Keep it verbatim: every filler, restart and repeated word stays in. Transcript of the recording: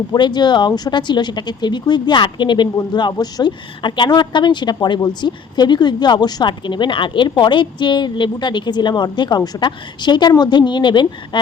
উপরে যে অংশটা ছিল সেটাকে ফেভিকুইক দিয়ে আটকে নেবেন বন্ধুরা অবশ্যই। আর কেন আটকাবেন সেটা পরে বলছি। ফেভিকুইক দিয়ে অবশ্যই আটকে নেবেন। আর এরপরে যে লেবুটা রেখেছিলাম অর্ধেক অংশটা, সেইটার মধ্যে নিয়ে নেবেন।